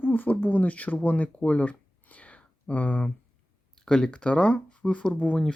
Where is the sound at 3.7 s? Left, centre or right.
Centre.